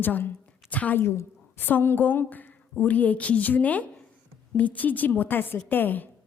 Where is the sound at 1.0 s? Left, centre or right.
Left.